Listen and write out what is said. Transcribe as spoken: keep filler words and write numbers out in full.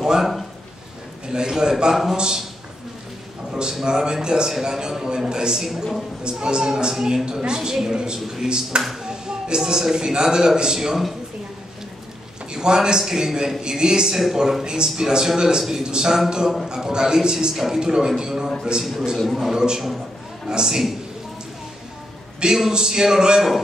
Juan en la isla de Patmos, aproximadamente hacia el año noventa y cinco después del nacimiento de nuestro Señor Jesucristo. Este es el final de la visión. Y Juan escribe y dice por inspiración del Espíritu Santo, Apocalipsis capítulo veintiuno, versículos del uno al ocho, así: Vi un cielo nuevo.